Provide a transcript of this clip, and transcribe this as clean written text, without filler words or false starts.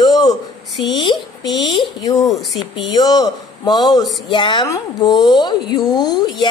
CPU CPU. Mouse M O U.